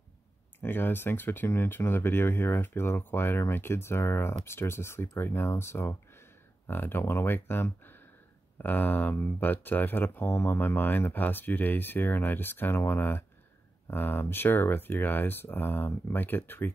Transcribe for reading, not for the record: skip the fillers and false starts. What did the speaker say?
Hey guys, thanks for tuning in to another video here. I have to be a little quieter. My kids are upstairs asleep right now, so I don't want to wake them. But I've had a poem on my mind the past few days here, and I just kind of want to share it with you guys. It might get tweaked.